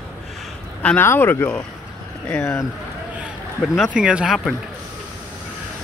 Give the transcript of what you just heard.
An hour ago, but nothing has happened.